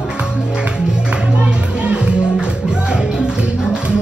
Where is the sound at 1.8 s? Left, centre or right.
Right.